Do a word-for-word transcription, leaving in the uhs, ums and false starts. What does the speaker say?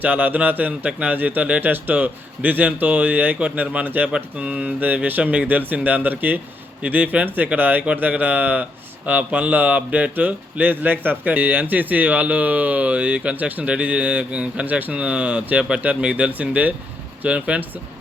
చాలా అధునాతన టెక్నాలజీతో, లేటెస్ట్ డిజైన్తో ఈ హైకోర్టు నిర్మాణం చేపడుతుంది విషయం మీకు తెలిసిందే అందరికీ. ఇది ఫ్రెండ్స్, ఇక్కడ హైకోర్టు దగ్గర ఆ, పనుల update. Please like, subscribe. N C C వాళ్ళు ఈ construction ready construction చేపట్టారు, మీకు తెలిసిందే. చూడండి ఫ్రెండ్స్.